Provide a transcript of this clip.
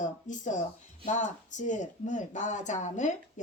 있어요. 마, 즈, 물, 마자물.